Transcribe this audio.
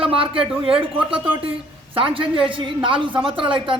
Market 7 కోట్లతోటి sanction చేసి 4 సంవత్సరాలు అవుతుంది.